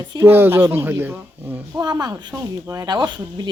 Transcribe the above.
প্রয়োজন হইলে। পোহা মাহর সঙ্গীব এটা ওষুধ।